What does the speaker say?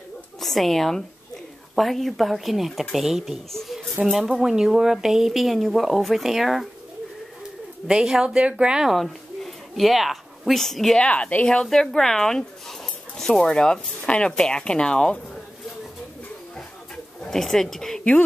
Sam, why are you barking at the babies? Remember when you were a baby and you were over there? They held their ground. Yeah, they held their ground, sort of, kind of backing out. They said, you